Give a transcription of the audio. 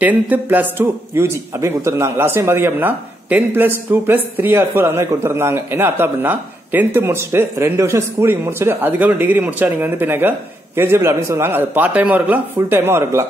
10th +2 UG அப்படின்னு கொடுத்துருந்தாங்க. Last time பாத்தீங்க அப்படின்னா 10+2+3 or 4 அந்த மாதிரி கொடுத்துருந்தாங்க. என்ன அர்த்தம் அப்படின்னா 10th முடிச்சுட்டு 2 வருஷம் ஸ்கூலிங் முடிச்சுட்டு அதுக்கப்புறம் டிகிரி முடிச்சா நீங்க வந்து பின்னாக்க எலிஜிபிள் அப்படின்னு சொன்னாங்க. அது பார்ட் டைமா இருக்கலாம், ஃபுல் டைமா இருக்கலாம்.